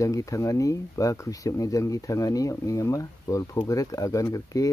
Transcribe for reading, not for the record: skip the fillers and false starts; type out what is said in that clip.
Janggi tangani ba kusi ong·e janggi tangani ong·engama, golpogrik agangrike.